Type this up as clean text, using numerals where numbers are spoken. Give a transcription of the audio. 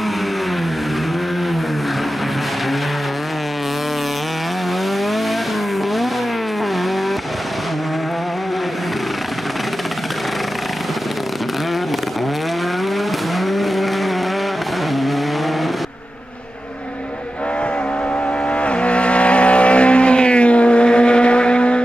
(no speech)